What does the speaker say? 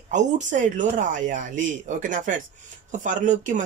Out సైడ్లో రాయాలి. ఓకేనా ఫ్రెండ్స్? So for లూప్కి